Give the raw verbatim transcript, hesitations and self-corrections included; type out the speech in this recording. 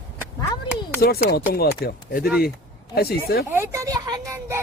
마무리. 수락산 어떤 것 같아요? 애들이 할 수 있어요? 애들이 하는데.